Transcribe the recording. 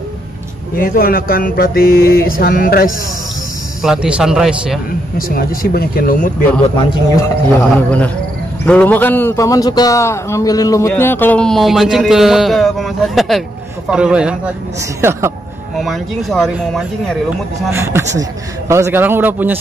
Ini tuh anakan pelatih Sunrise. Pelatih Sunrise ya. Ini sengaja sih banyakin lumut biar buat mancing juga. Iya benar-benar. Dulu mah kan paman suka ngambilin lumutnya kalau mau mancing ke Paman Saji. Ke rumah ya. Siap. Mau mancing sehari mau mancing nyari lumut di sana. Kalau sekarang udah punya.